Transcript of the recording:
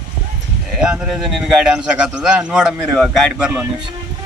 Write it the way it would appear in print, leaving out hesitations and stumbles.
ಏ ಅಂದ್ರೆ ಇದು ನಿನ್ ಗಾಡಿ ಅನ್ಸಕತ್ತದ ನೋಡಮ್ಮಿರಿ, ಇವಾಗ ಗಾಡಿ ಬರ್ಲ ಒಂದ್ ನಿಮಿಷ.